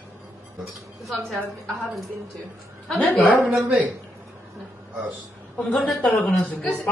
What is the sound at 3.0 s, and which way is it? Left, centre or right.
Speech, left.